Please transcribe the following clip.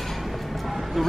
The